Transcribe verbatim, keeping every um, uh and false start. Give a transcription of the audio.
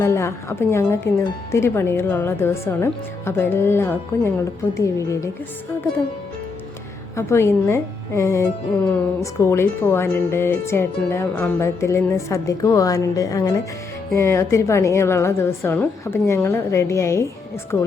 അല്ല, അപ്പം ഞങ്ങൾക്ക് ഇന്ന് ഒത്തിരി പണികളുള്ള ദിവസമാണ്. അപ്പോൾ എല്ലാവർക്കും ഞങ്ങളുടെ പുതിയ വീഡിയോയിലേക്ക് സ്വാഗതം. അപ്പോൾ ഇന്ന് സ്കൂളിൽ പോകാനുണ്ട്, ചേട്ടന്റെ അമ്പലത്തിൽ ഇന്ന് സദ്യക്ക് പോകാനുണ്ട്. അങ്ങനെ ഒത്തിരി പണികളുള്ള ദിവസമാണ്. അപ്പം ഞങ്ങൾ റെഡിയായി സ്കൂളിൽ.